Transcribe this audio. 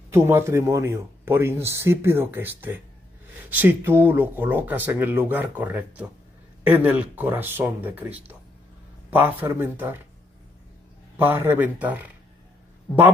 Tu matrimonio, por insípido que esté, si tú lo colocas en el lugar correcto, en el corazón de Cristo, va a fermentar, va a reventar, va a